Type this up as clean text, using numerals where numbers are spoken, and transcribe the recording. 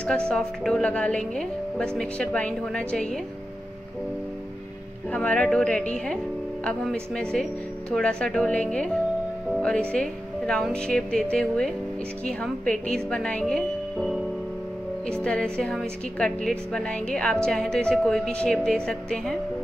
इसका soft dough लगा लेंगे, बस मिक्सचर बाइंड होना चाहिए। हमारा डो रेडी है। अब हम इसमें से थोड़ा सा डो लेंगे और इसे राउंड शेप देते हुए इसकी हम पेटीज बनाएंगे। इस तरह से हम इसकी कटलेट्स बनाएंगे। आप चाहें तो इसे कोई भी शेप दे सकते हैं।